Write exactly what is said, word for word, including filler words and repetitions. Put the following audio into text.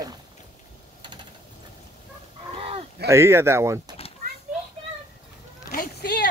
Hey, he had that one. Hey, see.